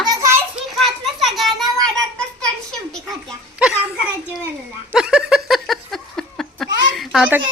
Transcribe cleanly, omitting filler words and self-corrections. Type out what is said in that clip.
तर guys, ही खात ना सगळ्यांना वाढत बसते आणि शेवटी खात्या काम करायच्या वेळेला. आता.